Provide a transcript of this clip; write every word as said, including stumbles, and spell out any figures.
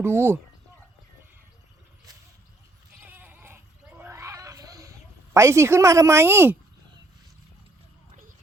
ดู ไปสิขึ้นมาทำไม